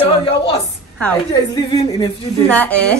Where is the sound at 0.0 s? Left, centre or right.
Centre.